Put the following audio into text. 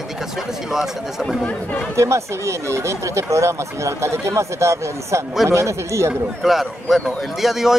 Indicaciones y lo hacen de esa manera. ¿Qué más se viene dentro de este programa, señor alcalde? ¿Qué más se está realizando? Bueno, mañana es el día, creo. Claro, bueno, el día de hoy.